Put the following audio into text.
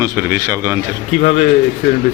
বিশালগঞ্জের। কিভাবে অ্যাক্সিডেন্ট?